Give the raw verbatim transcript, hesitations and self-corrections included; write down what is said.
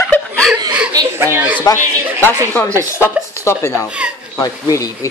Anyway, so back, back to the conversation. Stop, stop it now. Like, really,